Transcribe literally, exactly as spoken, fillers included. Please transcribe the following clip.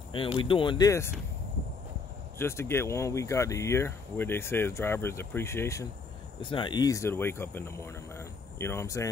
And we doing this just to get one week out the year where they say it's driver's appreciation. It's not easy to wake up in the morning, man. You know what I'm saying?